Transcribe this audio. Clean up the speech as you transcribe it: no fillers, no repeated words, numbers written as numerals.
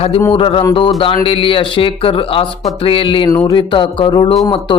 13ರಂದು ದಾಂಡೇಲಿಯ ಶೇಖರ್ ಆಸ್ಪತ್ರೆಯಲ್ಲಿ ನುರಿತ ಕರುಳು ಮತ್ತು